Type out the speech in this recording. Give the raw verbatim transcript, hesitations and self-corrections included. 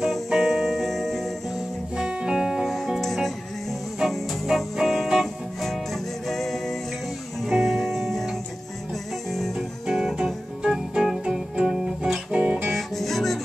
Yeah, baby.